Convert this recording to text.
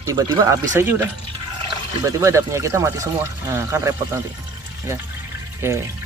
Tiba-tiba habis aja udah. Tiba-tiba Daphnia kita mati semua. Nah, kan repot nanti ya. Oke.